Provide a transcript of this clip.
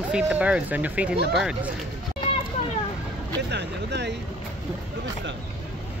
Feed the birds, and you're feeding the birds. Angelo, dai. Dove sta?